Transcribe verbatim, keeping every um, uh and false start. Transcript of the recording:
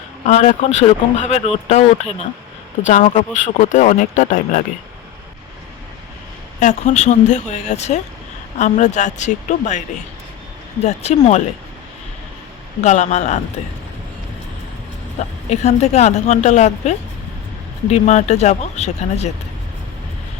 আর এখন সেরকমভাবে রোদটাও ওঠে না, তো জামা কাপড় শুকোতে অনেকটা টাইম লাগে। এখন সন্ধে হয়ে গেছে, আমরা যাচ্ছি একটু বাইরে, যাচ্ছি মলে গালামাল আনতে। তা এখান থেকে আধা ঘন্টা লাগবে, ডিমার্টে যাব, সেখানে যেতে।